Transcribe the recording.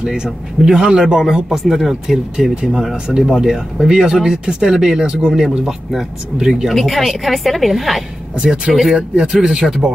Liksom. Men nu handlar det bara om, jag hoppas inte att det är något tv-team här. Alltså, det är bara det. Men vi gör så, vi ställer bilen så går vi ner mot vattnet och bryggan. Kan vi ställa bilen här? Alltså jag tror vi ska köra tillbaka.